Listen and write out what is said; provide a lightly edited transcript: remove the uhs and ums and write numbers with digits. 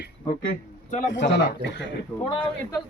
Okay. चला पुढं. चला. थोडा इथंच.